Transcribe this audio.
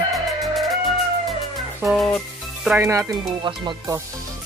So, try natin bukas mag-toss.